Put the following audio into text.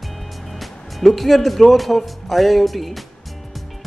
Looking at the growth of IIoT,